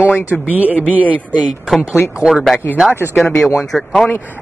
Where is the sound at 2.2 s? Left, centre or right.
Centre.